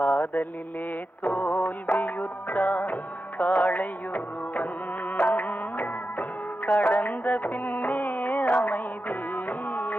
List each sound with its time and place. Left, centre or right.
0.0 s mantra: left
1.2 s music: left